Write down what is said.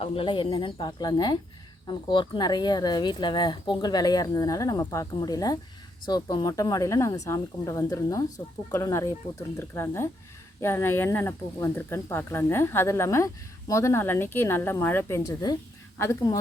அவங்களெல்லாம் என்னென்னு பார்க்கலாங்க. நமக்கு ஒர்க் நிறைய வீட்டில் பொங்கல் வேலையாக இருந்ததுனால நம்ம பார்க்க முடியல. ஸோ இப்போ மொட்டை மாடியில் நாங்கள் சாமி கும்பிட வந்திருந்தோம். ஸோ பூக்களும் நிறைய பூத்துருந்துருக்குறாங்க. என்னென்ன பூ வந்திருக்குன்னு பார்க்கலாங்க. அது இல்லாமல் மொதல் நாள் அன்றைக்கி நல்லா மழை பெஞ்சது. அதுக்கு.